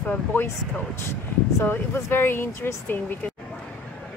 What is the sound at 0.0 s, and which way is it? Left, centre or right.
Speech, left.